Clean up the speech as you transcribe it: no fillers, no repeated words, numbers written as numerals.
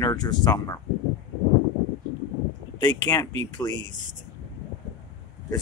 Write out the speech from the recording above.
Nurture summer. They can't be pleased.